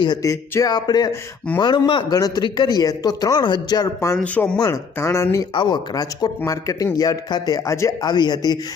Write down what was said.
હતી. જે આપણે મણમાં ગણતરી કરીએ તો 3500 મણ ધાણાની આવક રાજકોટ માર્કેટિંગ યાર્ડ ખાતે આજે આવી હતી.